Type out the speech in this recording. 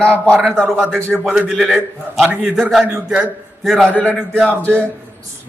पारनेर तालुका अध्यक्ष हे पद दिलेले आहेत. आणि इतर काय नियुक्ती आहेत, ते राहिलेल्या नियुक्ती आमचे.